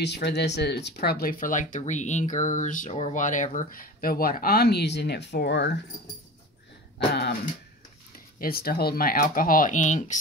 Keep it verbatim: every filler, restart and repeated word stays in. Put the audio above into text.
Use for this, it's probably for like the re-inkers or whatever, but what I'm using it for um, is to hold my alcohol inks.